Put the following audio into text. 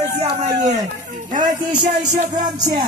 Друзья мои, давайте еще, еще громче.